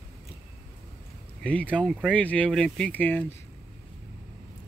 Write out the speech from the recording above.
He's gone crazy over them pecans.